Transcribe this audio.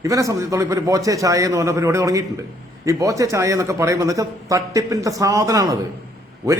ഇവനെ സംബന്ധിച്ചിടത്തോളം ഇപ്പോൾ ഒരു ബോച്ചെ ചായ എന്ന് പറഞ്ഞ പരിപാടി തുടങ്ങിയിട്ടുണ്ട്. ഈ ബോച്ചെ ചായ എന്നൊക്കെ പറയുമ്പോൾ വെച്ചാൽ തട്ടിപ്പിന്റെ സാധനമാണത്. ഒരു